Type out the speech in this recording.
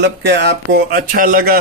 मतलब कि आपको अच्छा लगा।